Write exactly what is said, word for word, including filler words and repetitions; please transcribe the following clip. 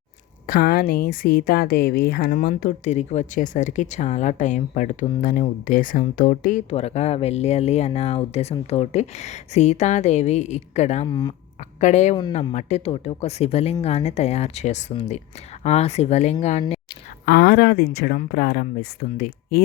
కానీ సీతాదేవి హనుమంతుడు తిరిగి వచ్చేసరికి చాలా టైం పడుతుందనే ఉద్దేశంతో, త్వరగా వెళ్ళాలి అన్న ఉద్దేశంతో సీతాదేవి ఇక్కడ అక్కడే ఉన్న మట్టితోటి ఒక శివలింగాన్ని తయారు చేస్తుంది. ఆ శివలింగాన్ని ఆరాధించడం ప్రారంభిస్తుంది. ఈ.